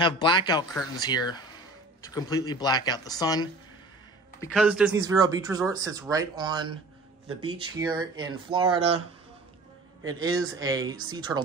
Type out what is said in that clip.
Have blackout curtains here to completely black out the sun. Because Disney's Vero Beach Resort sits right on the beach here in Florida, it is a sea turtle.